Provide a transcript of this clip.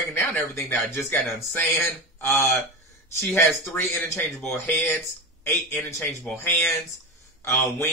Breaking down everything that I just got done saying, she has 3 interchangeable heads, 8 interchangeable hands,